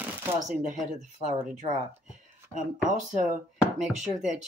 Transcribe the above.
causing the head of the flower to drop. Also, make sure that